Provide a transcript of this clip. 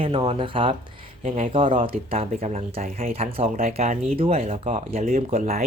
นอนนะครับ ยังไงก็รอติดตามเป็นกำลังใจให้ทั้ง2รายการนี้ด้วย แล้วก็อย่าลืมกดไลค์